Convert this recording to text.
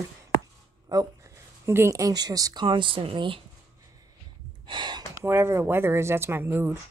Oh, I'm getting anxious constantly. Whatever the weather is, that's my mood.